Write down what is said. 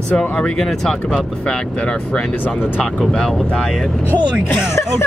So are we going to talk about the fact that our friend is on the Taco Bell diet? Holy cow.